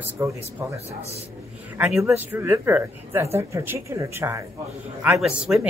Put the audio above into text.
Berlusconi's politics. And you must remember that at that particular time, I was swimming.